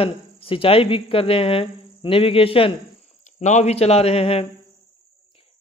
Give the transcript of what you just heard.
सिंचाई भी कर रहे हैं, नेविगेशन नाव भी चला रहे हैं।